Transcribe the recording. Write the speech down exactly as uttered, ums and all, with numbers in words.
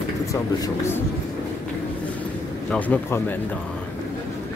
Toutes sortes de choses. Alors je me promène dans